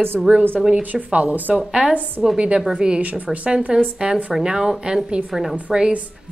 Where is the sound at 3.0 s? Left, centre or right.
Right.